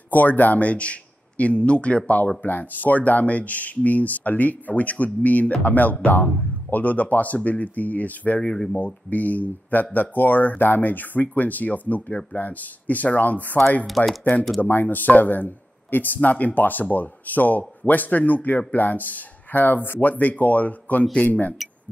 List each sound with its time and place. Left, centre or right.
0.1 s speech: left
8.4 s speech: centre
8.7 s speech: left
12.1 s speech: centre
12.4 s speech: left
13.8 s speech: centre
14.6 s speech: left